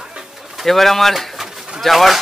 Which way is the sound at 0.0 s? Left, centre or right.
Centre.